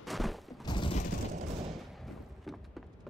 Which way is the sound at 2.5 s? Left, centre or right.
Centre.